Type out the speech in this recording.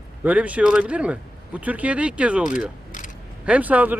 Böyle bir şey olabilir mi? Bu Türkiye'de ilk kez oluyor. Hem saldırı